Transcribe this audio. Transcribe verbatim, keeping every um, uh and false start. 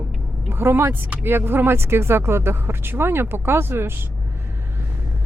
Громадськ... Як в громадських закладах харчування показуєш.